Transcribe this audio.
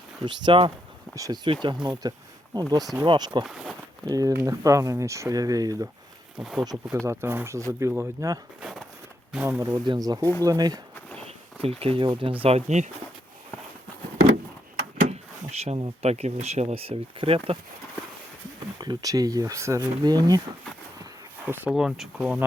Плюс ця, і ще цю тягнути. Ну, досить важко. І не впевнений, що я виїду. От хочу показати вам вже за білого дня. Номер один загублений, тільки є один задній. Машина так і лишилася відкрита. Ключі є всередині. По салончику вона.